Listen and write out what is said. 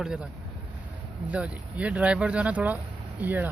थोड़ी देर तक। लो जी, ये ड्राइवर जो है ना थोड़ा ये।